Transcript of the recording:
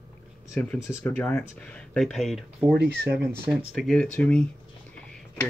San Francisco Giants. They paid 47 cents to get it to me. Here.